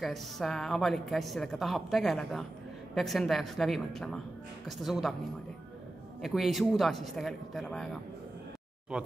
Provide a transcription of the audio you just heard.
Kes avalike asjadega tahab tegeleda, peaks enda jaoks läbi mõtlema, kas ta suudab niimoodi. Ja kui ei suuda, siis tegelikult ei ole vaja ka.